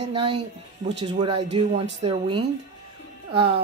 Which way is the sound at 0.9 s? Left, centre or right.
Centre.